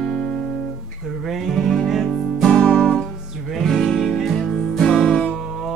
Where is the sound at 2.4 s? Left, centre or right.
Centre.